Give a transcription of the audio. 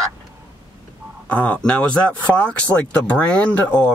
Now is that Fox like the brand or